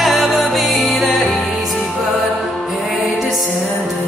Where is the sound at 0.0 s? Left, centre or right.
Centre.